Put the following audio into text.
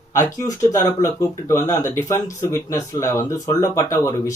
accused தரப்புல கூப்பிட்டுட்டு வந்து அந்த டிஃபென்ஸ் விட்னஸ்ல வந்து சொல்லப்பட்ட ஒரு